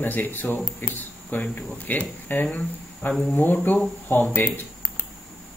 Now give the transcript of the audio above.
Message. So it's going to okay, and I'm move to home page.